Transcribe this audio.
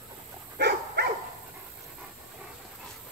(no speech)